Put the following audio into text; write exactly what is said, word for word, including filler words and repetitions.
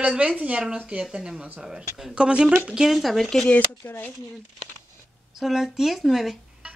Les voy a enseñar unos que ya tenemos, a ver. Como siempre quieren saber qué día es o qué hora es, miren. Son las diez nueve.